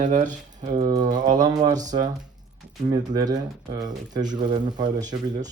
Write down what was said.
Neler alan varsa midleri tecrübelerini paylaşabilir.